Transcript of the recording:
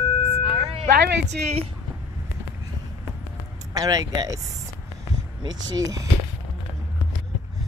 All right. Bye, Michi. All right, guys. Michi.